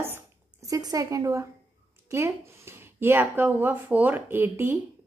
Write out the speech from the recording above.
6 second हुआ। Clear? ये आपका हुआ 480।